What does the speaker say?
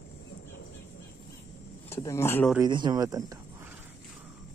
Terdengar lori di jembatan tu.